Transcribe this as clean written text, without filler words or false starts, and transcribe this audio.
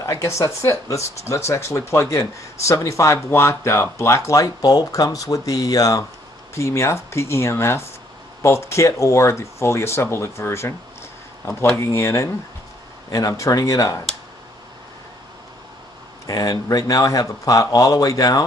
I guess that's it. Let's actually plug in. 75 watt black light bulb comes with the PEMF, both kit or the fully assembled version. I'm plugging it in and I'm turning it on. And right now I have the pot all the way down.